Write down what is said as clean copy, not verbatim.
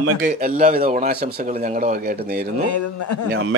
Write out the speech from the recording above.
അമ്മയ്ക്ക് എല്ലാവിധ ഓണാശംസകളും ഞങ്ങളുടെ വകയായിട്ട് നേരുന്നു. ഇനി അമ്മ.